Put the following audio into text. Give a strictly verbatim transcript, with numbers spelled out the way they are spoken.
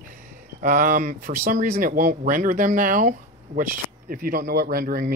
Um, for some reason it won't render them now, which if you don't know what rendering means,